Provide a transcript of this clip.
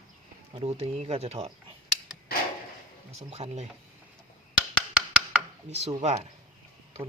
มาดูตรงนี้ก็จะถอด สำคัญเลย มิซูว่า ทน